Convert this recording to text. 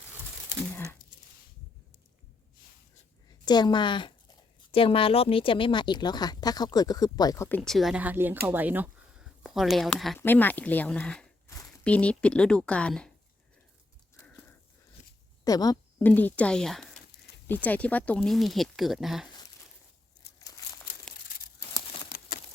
นี่ค่ะ แจงมา แจงมารอบนี้จะไม่มาอีกแล้วค่ะ ถ้าเขาเกิดก็คือปล่อยเขาเป็นเชื้อนะคะ เลี้ยงเขาไว้เนาะ พอแล้วนะคะ ไม่มาอีกแล้วนะคะ ปีนี้ปิดฤดูกาล แต่ว่ามันดีใจอะดีใจที่ว่าตรงนี้มีเห็ดเกิดนะคะ